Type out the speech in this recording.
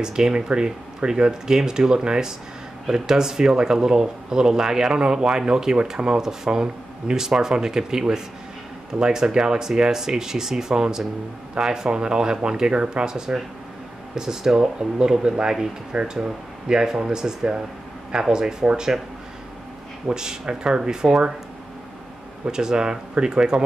Gaming pretty good. The games do look nice, but it does feel like a little laggy. I don't know why Nokia would come out with a phone, new smartphone, to compete with the likes of Galaxy S, HTC phones, and the iPhone that all have 1 gigahertz processor. This is still a little bit laggy compared to the iPhone. This is the Apple's A4 chip, which I've covered before, which is pretty quick.